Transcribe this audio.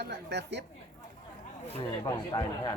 80. Bang tai na.